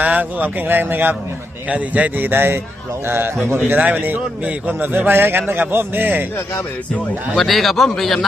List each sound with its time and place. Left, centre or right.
0.0 s a man's voice: right
3.7 s a man's voice: right
7.3 s a man's voice: centre